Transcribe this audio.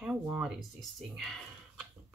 How wide is this thing?